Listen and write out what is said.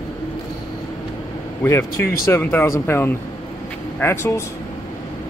We have two 7,000 pound axles.